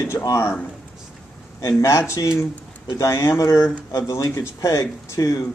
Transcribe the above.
Arm and matching the diameter of the linkage peg to